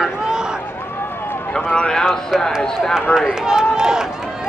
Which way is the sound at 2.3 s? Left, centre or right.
Centre.